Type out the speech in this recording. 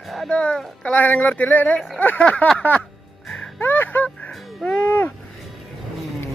Aduh, kalah angler cilik nih.